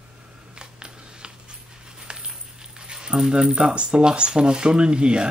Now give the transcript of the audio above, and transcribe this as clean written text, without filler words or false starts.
And then that's the last one I've done in here.